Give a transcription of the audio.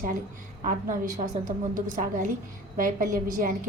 ఆత్మవిశ్వాసంతో ముందుకు సాగాలి. వైఫల్యం విజయానికి.